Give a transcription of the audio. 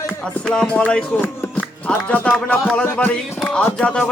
আসসালামু আলাইকুম। আজ যেতে হবে না পলাশবাড়ি, আজ যেতে হবে।